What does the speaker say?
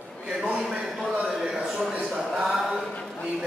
Que no inventó la delegación estatal, ni